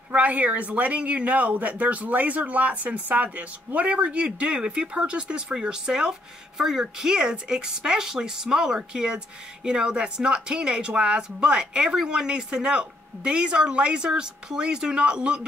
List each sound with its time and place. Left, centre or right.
0.1 s speech: right